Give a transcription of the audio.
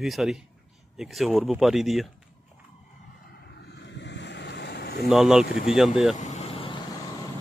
ہوئی ساری۔ ایہہ کسے ہور وپاری دی آ، ایہہ نال نال خریدی جاندے آ۔